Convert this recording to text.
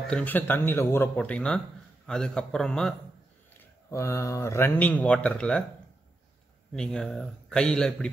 10 நிமிஷம் தண்ணியில் ஊற போட்டிங்கன்னா அதுக்கப்புறமா ரன்னிங் வாட்டரில் நீங்கள் கையில் இப்படி.